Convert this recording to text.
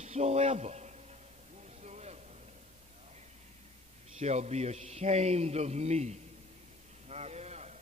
Whosoever shall be ashamed of me.